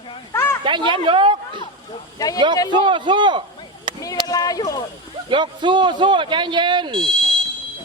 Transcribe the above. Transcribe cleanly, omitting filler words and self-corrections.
ใจเย็นยก ใจเย็น ยกสู้สู้ มีเวลาอยู่ ยกสู้สู้ใจเย็น